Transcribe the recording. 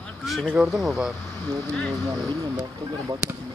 İşini gördün mü bari? Gördüm gördüm yani bilmiyorum, ben toplara bakmadım.